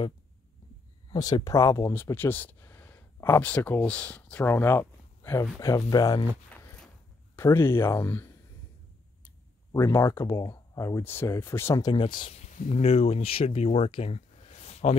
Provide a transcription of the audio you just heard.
I won't say problems, but just obstacles thrown up have been pretty remarkable, I would say, for something that's new and should be working. On